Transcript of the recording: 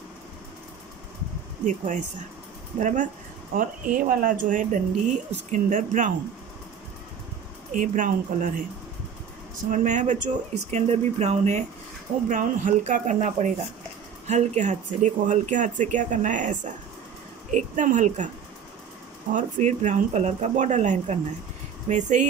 देखो ऐसा, बराबर। और ये वाला जो है डंडी, उसके अंदर ब्राउन, ये ब्राउन कलर है। समझ में आया बच्चों? इसके अंदर भी ब्राउन है, वो ब्राउन हल्का करना पड़ेगा, हल्के हाथ से। देखो हल्के हाथ से क्या करना है, ऐसा एकदम हल्का, और फिर ब्राउन कलर का बॉर्डर लाइन करना है। वैसे ही।